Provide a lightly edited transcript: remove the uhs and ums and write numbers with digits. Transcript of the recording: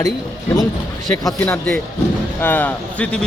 এবং শেখ হাসিনার যে স্মৃতি।